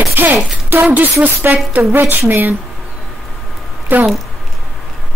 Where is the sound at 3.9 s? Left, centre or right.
Right.